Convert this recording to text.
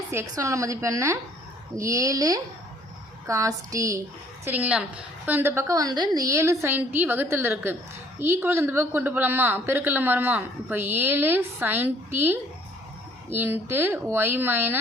X ஒனோட மதிப்பு என்ன? 7 cos D, சரிங்களா? இப்போ இந்த பக்கம் வந்து இந்த 7 சைன் டி வகுத்தில் இருக்குது. ஈக்குவல் இந்த பக்கம் கொண்டு போகலாமா? பெருக்கல்ல மாறுமா? இப்போ 7 sine t into y minus.